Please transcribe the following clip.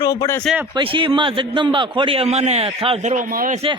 કરવો પડે છે, પછી માં જગદંબા ખોડિયાર માને થાળ ધરવામાં આવે છે.